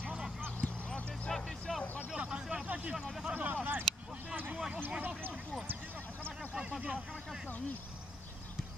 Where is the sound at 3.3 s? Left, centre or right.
Right.